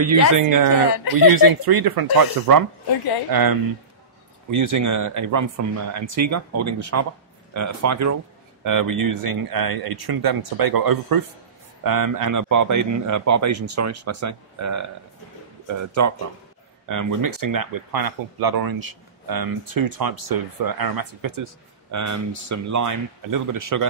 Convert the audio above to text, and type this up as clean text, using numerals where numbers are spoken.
We're using three different types of rum. Okay. We're using a rum from Antigua, Old English Harbour, a 5-year-old. We're using a Trinidad and Tobago overproof, and a Barbadian, sorry, should I say, dark rum. We're mixing that with pineapple, blood orange, two types of aromatic bitters, some lime, a little bit of sugar.